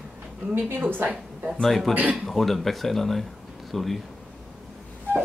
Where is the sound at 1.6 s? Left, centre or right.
Centre.